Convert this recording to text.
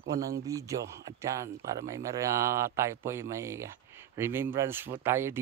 Ko ng video at yan para may tayo po ay may remembrance po tayo.